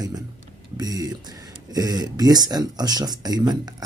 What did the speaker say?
أيمن، بيسأل أشرف أيمن.